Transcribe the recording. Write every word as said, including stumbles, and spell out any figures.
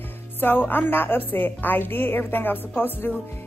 So I'm not upset. I did everything I was supposed to do.